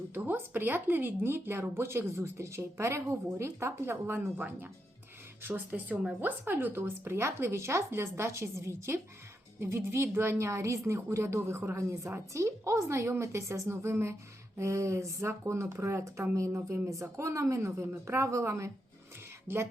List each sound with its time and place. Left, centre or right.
0.1 s a woman's voice: right